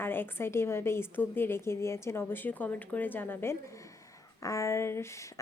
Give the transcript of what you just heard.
আর এক সাইডে এভাবে স্তূপ দিয়ে রেখে দিয়েছেন, অবশ্যই কমেন্ট করে জানাবেন। আর।